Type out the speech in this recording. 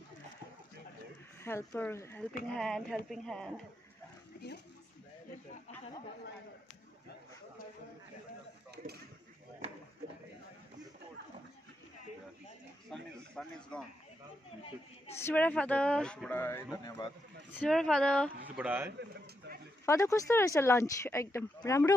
Helper, helping hand, helping hand. Sun is gone. Sibara Father. धन्यवाद। Sibara Father. Father, कस्तो रहेछ lunch? एकदम राम्रो।